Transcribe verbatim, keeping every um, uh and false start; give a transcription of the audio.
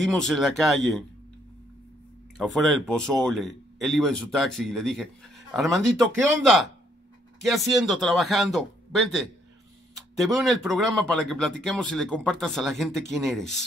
En la calle, afuera del pozole, él iba en su taxi y le dije: Armandito, ¿qué onda? ¿Qué haciendo? Trabajando. Vente, te veo en el programa para que platiquemos y le compartas a la gente quién eres.